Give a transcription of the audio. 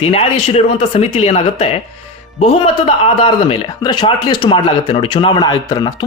ನ್ಯಾಯಾಧೀಶರು ಇರುವಂಥ ಸಮಿತಿಲಿ ಏನಾಗುತ್ತೆ, ಬಹುಮತದ ಆಧಾರದ ಮೇಲೆ ಅಂದ್ರೆ ಶಾರ್ಟ್ ಲಿಸ್ಟ್ ಮಾಡಲಾಗುತ್ತೆ ನೋಡಿ ಚುನಾವಣಾ ಆಯುಕ್ತರನ್ನ.